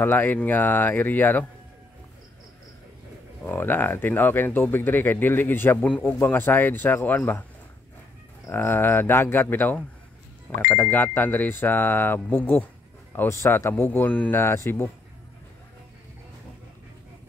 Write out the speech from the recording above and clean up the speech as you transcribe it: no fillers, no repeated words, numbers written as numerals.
Lain nga area, no. Oh, na tin-aw kay ng tubig diri kay dili gid siya bunog ba nga side sa kuan ba. Dagat bitaw. Kadagatan diri sa Bugo o sa Tamugon na Cebu.